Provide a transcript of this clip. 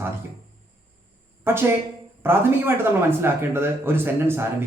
സാധിക്കും. പക്ഷേ പ്രാഥമികമായിട്ട് നമ്മൾ മനസ്സിലാക്കേണ്ടത്, ഒരു സെൻറ്റൻസ് ആരംഭിക്കും.